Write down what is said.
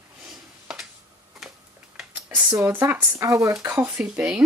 So that's our coffee bean.